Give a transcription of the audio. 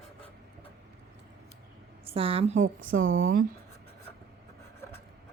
362